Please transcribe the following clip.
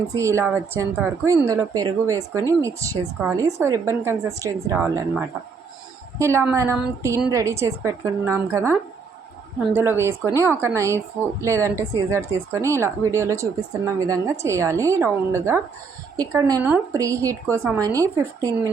ఇలా వచ్చేంత వరకు ఇందులో పెరుగు వేసుకొని మిక్స్ చేసుకోవాలి. So ribbon consistency రావాలన్నమాట. ఇలా మనం టీన్ రెడీ చేసి పెట్టుకున్నాం కదా, అందులో వేసుకొని ఒక నైఫ్ లేదంటే సీజర్ తీసుకొని ఇలా వీడియోలో చూపిస్తున్న విధంగా చేయాలి రౌండ్గా. ఇక్కడ నేను ప్రీ హీట్ కోసమని 15